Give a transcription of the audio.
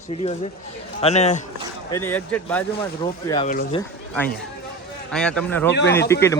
સીડીઓ છે અને એની એક્ઝેક્ટ બાજુમાં જ રોપવે આવેલો છે. અહીંયા તમને રોપવેની ટિકિટ.